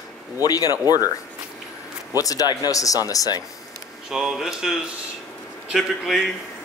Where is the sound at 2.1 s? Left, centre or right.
Left.